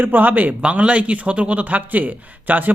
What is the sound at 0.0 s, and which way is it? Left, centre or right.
Speech, right.